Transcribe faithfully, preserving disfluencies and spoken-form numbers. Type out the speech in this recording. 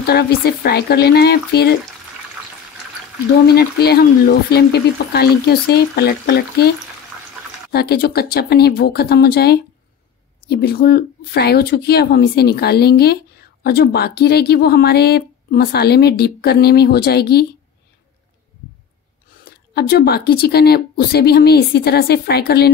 तरफ इसे फ्राई कर लेना है। फिर दो मिनट के लिए हम लो फ्लेम पे भी पका लेंगे उसे पलट पलट के, ताकि जो कच्चापन है वो ख़त्म हो जाए। ये बिल्कुल फ्राई हो चुकी है। अब हम इसे निकाल लेंगे और जो बाकी रहेगी वो हमारे मसाले में डिप करने में हो जाएगी। अब जो बाकी चिकन है उसे भी हमें इसी तरह से फ्राई कर लेना।